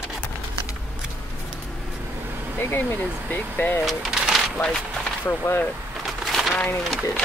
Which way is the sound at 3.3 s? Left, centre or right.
Left.